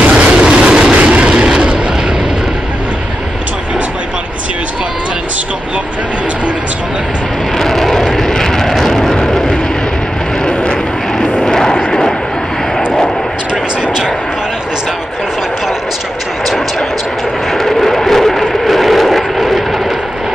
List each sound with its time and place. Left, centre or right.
0.1 s train: right
0.9 s vehicle: right
7.5 s vehicle: centre; by 10.8 s left
11.4 s a sound: centre
12.7 s vehicle: centre
17.5 s vehicle: centre